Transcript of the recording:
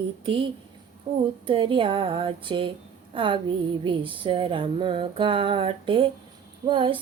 ઉતર્યા છે, આવી વિશ્રામ ઘાટે.